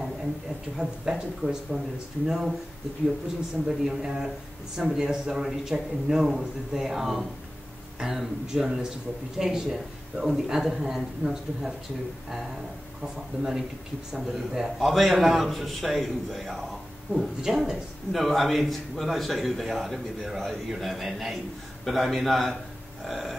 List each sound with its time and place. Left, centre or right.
0.7 s a man's voice: centre
3.6 s a man's voice: centre
13.0 s a man's voice: centre